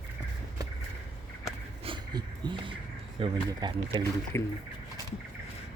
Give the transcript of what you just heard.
ดูบรรยากาศมันจะลิงขึ้น.